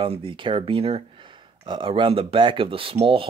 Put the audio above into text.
The carabiner, around the back of the small